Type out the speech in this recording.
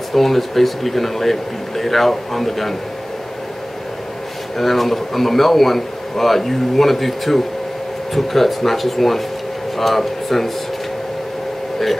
That's the one that's basically gonna be laid out on the gun. And then on the male one, you want to do two cuts, not just one, since it